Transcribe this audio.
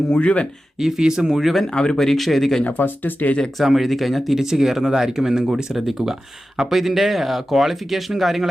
ഈ ഫീസ് മുഴുവൻ അവർ പരീക്ഷ എഴുതി കഴിഞ്ഞാൽ, first stage exam എഴുതി കഴിഞ്ഞാൽ തിരിച്ച് കയറുന്നതായിരിക്കും എന്നും കൂടി ശ്രദ്ധിക്കുക. അപ്പോൾ ഇതിന്റെ ക്വാളിഫിക്കേഷനും കാര്യങ്ങളൊക്കെ.